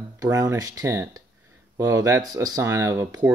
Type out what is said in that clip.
Brownish tint. Well, that's a sign of a poor